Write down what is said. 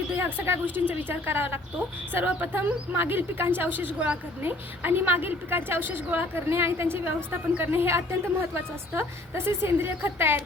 या सगळ्या गोष्टींचा विचार करावा लागतो. सर्वप्रथम मागील पिकांचे अवशेष गोळा करणे आणि मागील पिकांचे अवशेष गोळा करणे आणि त्यांचे व्यवस्थापन करणे हे अत्यंत महत्त्वाचं असतं. तसेच सेंद्रिय खत तयार.